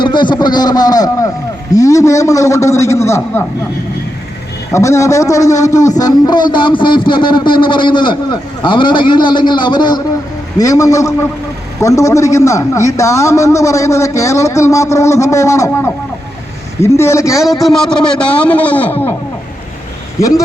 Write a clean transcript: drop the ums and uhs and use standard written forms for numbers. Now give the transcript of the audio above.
നിർദ്ദേശപ്രകാരമാണ് ഈ നിയമങ്ങൾ കൊണ്ടുവന്നിരിക്കുന്നത്. അപ്പൊ ഞാൻ അദ്ദേഹത്തോട് ചോദിച്ചു, central dam safety authority എന്ന് പറയുന്നത് അവരുടെ കീഴിൽ അല്ലെങ്കിൽ അവര് നിയമങ്ങൾ കൊണ്ടുവന്നിരിക്കുന്ന ഈ ഡാം എന്ന് പറയുന്നത് കേരളത്തിൽ മാത്രമുള്ള സംഭവമാണോ? ഇന്ത്യയിൽ കേരളത്തിൽ മാത്രമേ ഡാമുകളുള്ളൂ? എന്ത്?